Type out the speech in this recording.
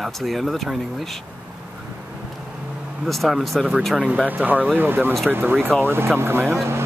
Out to the end of the training leash. This time, instead of returning back to Harlie, we'll demonstrate the recall or the come command.